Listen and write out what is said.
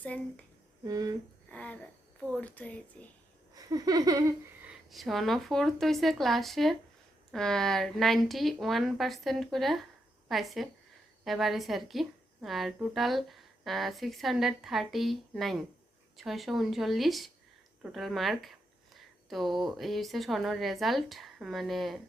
আর fourth হয়েছে। শোনো fourth হয়েছে ক্লাসে, আর 91% করে পাইছে এভারেজ আর কি। আর total 639, 639 total mark. তো এই হচ্ছে স্বর্ণর রেজাল্ট, মানে।